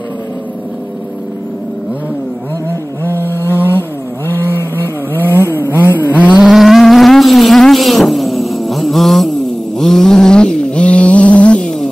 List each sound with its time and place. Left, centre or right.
3.2 s vehicle: left
5.1 s vehicle: left
6.3 s vehicle: centre
9.8 s a sound: centre